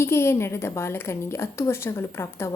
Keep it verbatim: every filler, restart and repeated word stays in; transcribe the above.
ಹೀಗೆಯೇ ನಡೆದ ಬಾಲಕನಿಗೆ ಹತ್ತು ವರ್ಷಗಳು ಪ್ರಾಪ್ತವಾದ.